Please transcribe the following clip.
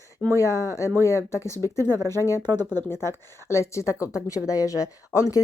Moje takie subiektywne wrażenie, prawdopodobnie tak, ale tak mi się wydaje, że on kiedyś